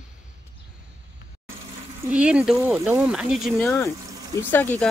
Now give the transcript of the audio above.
EM도 너무 많이 주면 잎사귀가